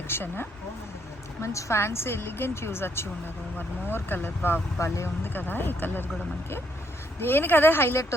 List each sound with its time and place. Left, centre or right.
0.1 s a woman's voice: left
1.4 s a woman's voice: left
4.8 s speech: left
5.2 s speech: left
7.2 s a woman's voice: left